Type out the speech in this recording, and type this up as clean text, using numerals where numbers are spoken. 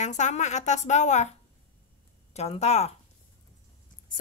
Yang sama atas bawah. Contoh.